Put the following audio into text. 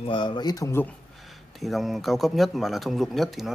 Nó ít thông dụng. Thì dòng cao cấp nhất mà là thông dụng nhất thì nó.